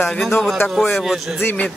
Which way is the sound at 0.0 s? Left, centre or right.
Centre.